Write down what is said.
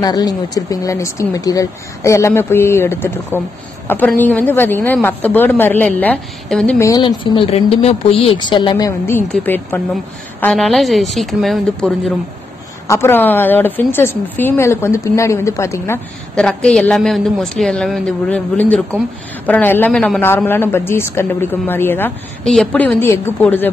நீங்கள் வச்சுருப்பீங்களா nesting material, அது எல்லாமே போய் எடுத்துகிட்டு இருக்கோம். அப்புறம் நீங்கள் வந்து பார்த்தீங்கன்னா மற்ற பேர்டு மாதிரிலாம் இல்லை, இது வந்து male and female ரெண்டுமே போய் எக்ஸ் எல்லாமே வந்து இன்குபேட் பண்ணும். அதனால சீக்கிரமே வந்து பொரிஞ்சிரும். அப்புறம் அதோட ஃபின்சஸ் ஃபீமேலுக்கு வந்து பின்னாடி வந்து பார்த்தீங்கன்னா இந்த ரக்கை எல்லாமே வந்து மோஸ்ட்லி எல்லாமே வந்து விழுந்திருக்கும். அப்புறம் எல்லாமே நம்ம நார்மலான பஜ்ஜீஸ் கண்டுபிடிக்கிற மாதிரியே தான். எப்படி வந்து எக்கு போடுது.